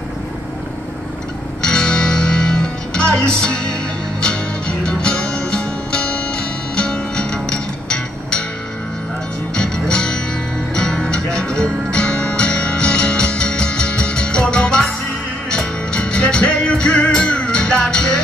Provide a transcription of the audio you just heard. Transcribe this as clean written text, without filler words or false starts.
愛しているの初めて言うけど、この街出てゆくだけ。